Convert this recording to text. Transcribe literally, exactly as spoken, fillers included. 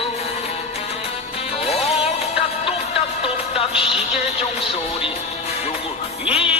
똑딱 똑딱 똑딱 시계 종소리 누구.